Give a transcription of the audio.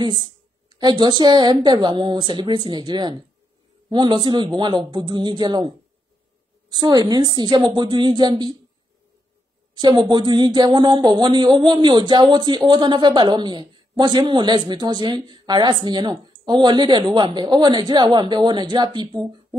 Ẹ jọ, ṣé ẹ ń bẹ̀rù àwọn celebrity Nàìjíríà ni? Wọ́n lọ sílùú òyìnbó, wọ́n lọ bójú yín jẹ́ lọ́hùn. So èmi ń sìn, ṣé mo bójú yín jẹ́ ń bí? Ṣé mo bójú yín jẹ́? Wọ́n náà ń bọ̀, wọ́n ní owó mi ò já owó tí owó tán náà fẹ́ gbà lọ́wọ́ mi yẹn. Wọ́n ṣe ń molest mi, tí wọ́n ṣe ń harass mi yẹn náà, ọwọ́ lédè ló wà ń bẹ, ọwọ́ Nàìjíríà wà ń bẹ, ọwọ́ Nàìjíríà people.